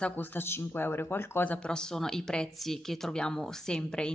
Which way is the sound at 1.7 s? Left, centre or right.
Centre.